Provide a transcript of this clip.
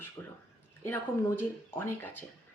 এরকম নজির অনেক আছে।